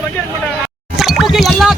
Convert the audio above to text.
தப்புக்கு எல்லா.